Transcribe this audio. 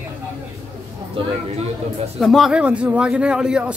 तर भिडियो त ल, म आफै भन्छु, उहाँ किन अलिक।